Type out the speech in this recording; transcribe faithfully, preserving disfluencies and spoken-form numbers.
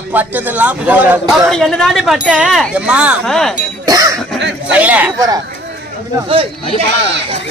பட்டதெல்லாம் அப்படி என்னதாண்டி பட்ட? எம்மா. சைல.